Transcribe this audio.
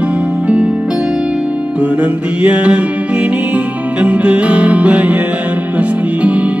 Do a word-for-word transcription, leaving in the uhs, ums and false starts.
Penantian ini kan terbayar pasti.